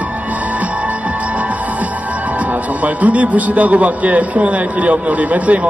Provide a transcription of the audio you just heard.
자, 정말 눈이 부시다고밖에 표현할 길이 없는 우리 맷 데이먼.